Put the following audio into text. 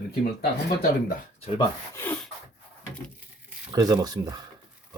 김을 딱 한 번 자릅니다. 절반. 그래서 먹습니다.